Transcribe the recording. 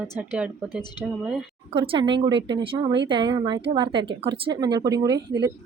ചട്ടി അടുപ്പത്ത് വെച്ചിട്ട് നമ്മൾ കുറച്ച് എണ്ണയും കൂടി ഇട്ടതിന് ശേഷം നമ്മൾ ഈ തേങ്ങ നന്നായിട്ട് വറുത്തരയ്ക്കുക. കുറച്ച് മഞ്ഞൾപ്പൊടിയും കൂടി ഇതിൽ.